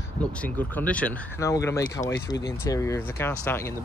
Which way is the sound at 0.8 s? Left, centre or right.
Centre.